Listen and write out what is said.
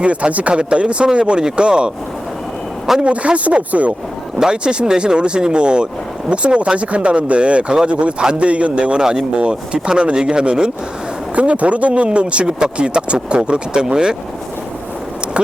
위해서 단식하겠다 이렇게 선언해버리니까 아니 뭐 어떻게 할 수가 없어요. 나이 70 내신 어르신이 뭐 목숨 걸고 단식한다는데 가가지고 거기서 반대 의견 내거나 아니면 뭐 비판하는 얘기하면은 굉장히 버릇없는 놈 취급받기 딱 좋고, 그렇기 때문에.